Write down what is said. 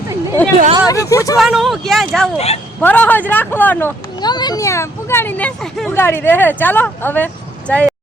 હા, હવે પૂછવાનું હું ક્યાં જાવું, ભરોસો જ રાખવાનો. ગમે ત્યાં પુગાડી દેશે. ઉગાડી દે. ચાલો હવે જઈએ.